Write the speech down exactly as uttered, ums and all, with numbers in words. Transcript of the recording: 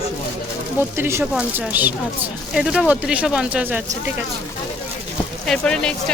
বত্রিশশো পঞ্চাশ। আচ্ছা, এই দুটো বত্রিশশো পঞ্চাশ যাচ্ছে, ঠিক আছে। এরপরে নেক্সট।